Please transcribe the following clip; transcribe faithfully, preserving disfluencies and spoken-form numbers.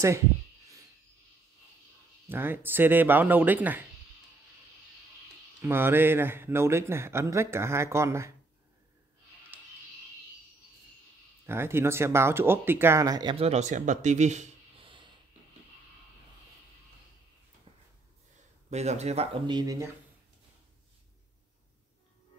Đấy, xê đê báo no disk này, em đê này, no disk này, ấn rec cả hai con này. Đấy, thì nó sẽ báo chỗ Optica này, em sau đó sẽ bật tivi. Bây giờ sẽ vặn âm ly lên nhé.